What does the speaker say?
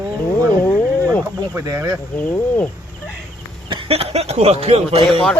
โอ้โห ผักบุ้งไฟแดงเลย โอ้โห คั่วเครื่องไฟแดง เชฟออส